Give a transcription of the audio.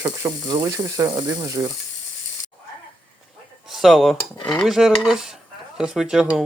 Щоб залишився один жир. Сало вижарилось. Зараз витягуємо.